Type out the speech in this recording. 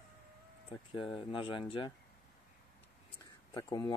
Takie narzędzie. Taką